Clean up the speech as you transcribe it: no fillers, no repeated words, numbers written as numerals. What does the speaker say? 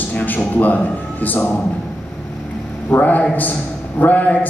Substantial blood his own. Rags, rags.